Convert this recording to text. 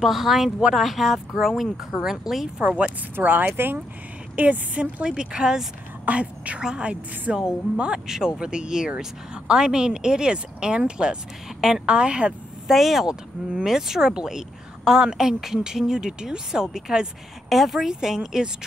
Behind what I have growing currently for what's thriving is simply because I've tried so much over the years. I mean, it is endless, and I have failed miserably and continue to do so because everything is